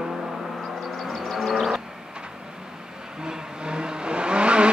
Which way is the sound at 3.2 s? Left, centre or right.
Right.